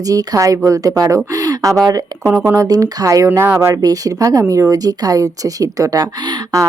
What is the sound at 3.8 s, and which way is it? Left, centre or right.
Speech, right.